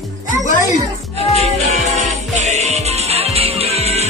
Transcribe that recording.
Chibai.